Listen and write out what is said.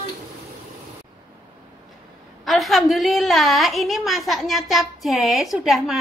Alhamdulillah, ini masaknya capcay sudah matang.